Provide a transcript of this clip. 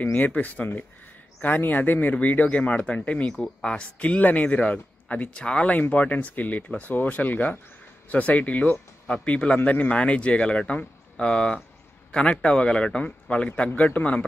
నేర్పిస్తుంది. కానీ అదే మీరు వీడియో గేమ్ ఆడుతుంటే మీకు ఆ స్కిల్ అనేది రాదు. అది చాలా ఇంపార్టెంట్ స్కిల్. ఇట్లా సోషల్గా సొసైటీలో ఆ పీపుల్ అందరినీ మేనేజ్ చేయగలగటం, కనెక్ట్ అవ్వగలగటం, వాళ్ళకి తగ్గట్టు మనం.